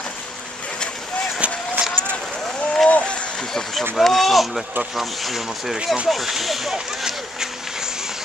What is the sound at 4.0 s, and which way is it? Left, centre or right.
Speech, centre.